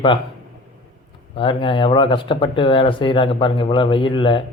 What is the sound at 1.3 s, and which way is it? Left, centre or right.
A man's voice, centre.